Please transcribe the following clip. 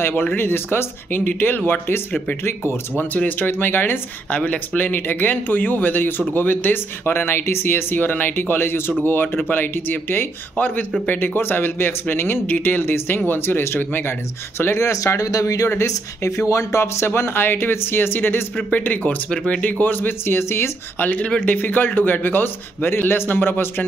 I have already discussed in detail what is preparatory course. Once you register with my guidance, I will explain it again to you whether you should go with this or an IT CSE or an IT college you should go, or triple IT GFTI, or with preparatory course. I will be explaining in detail this thing once you register with my guidance. So let's get started with the video. That is, if you want top 7 IIT with CSE, that is preparatory course. Preparatory course with CSE is a little bit difficult to get because very less number of students.